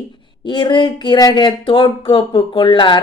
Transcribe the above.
இரு கிரக தோட்கோப்பு கொள்ளார்.